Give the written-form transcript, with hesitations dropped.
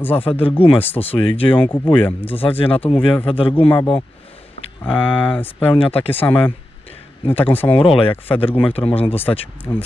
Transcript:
Za federgumę stosuję, gdzie ją kupuję. W zasadzie na to mówię federguma, bo spełnia taką samą rolę jak federgumę, którą można dostać w